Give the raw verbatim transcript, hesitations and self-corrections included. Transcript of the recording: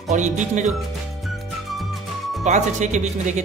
और ये बीच में जो पाँच से छः के बीच में देखिए।